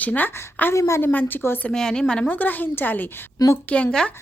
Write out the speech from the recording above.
అవి మన మంచి కోసమే అని మనము గ్రహించాలి. ముఖ్యంగా.